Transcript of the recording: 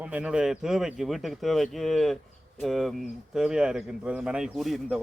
என்னுடைய தேவைக்கு, வீட்டுக்கு தேவைக்கு தேவையாக இருக்கின்றது மனைவி கூறியிருந்த.